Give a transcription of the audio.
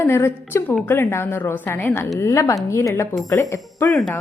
നിറച്ചും പൂക്കൾ ഉണ്ടാവുന്ന റോസാണ്. നല്ല ഭംഗിയിലുള്ള പൂക്കൾ എപ്പോഴും ഉണ്ടാവും.